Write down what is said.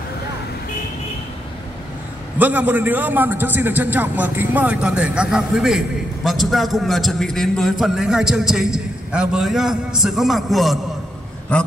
Vâng ạ, một lần nữa ban tổ chức xin được trân trọng và kính mời toàn thể các quý vị và chúng ta cùng chuẩn bị đến với phần lễ khai trương chính với sự có mặt của.